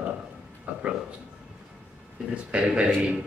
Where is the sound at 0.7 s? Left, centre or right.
Right.